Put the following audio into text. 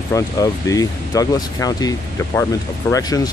Front of the Douglas County Department of Corrections.